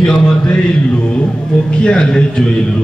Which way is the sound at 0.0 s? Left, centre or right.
Centre.